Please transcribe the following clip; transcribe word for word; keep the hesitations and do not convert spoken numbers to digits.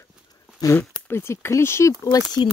Эти клещи лосиные.